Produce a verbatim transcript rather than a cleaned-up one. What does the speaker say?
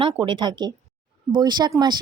করে থাকে। বৈশাখ মাসে।